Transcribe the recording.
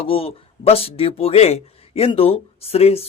ಹಾಗೂ ಬಸ್ ಡಿಪೋಗೆ ಇಂದು ಶ್ರೀ.